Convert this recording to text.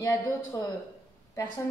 Il y a d'autres personnes.